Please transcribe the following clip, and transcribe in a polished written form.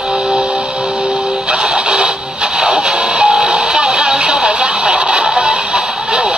健康生活家。